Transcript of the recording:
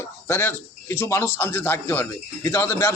তাহলে কিছু মানুষ শান্তি থাকতে পারবে। এটা আমাদের ব্যবসা।